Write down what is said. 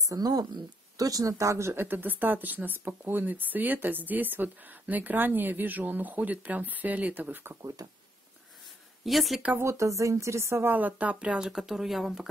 Но точно так же это достаточно спокойный цвет, а здесь вот на экране я вижу, он уходит прям в фиолетовый в какой-то. Если кого-то заинтересовала та пряжа, которую я вам показала,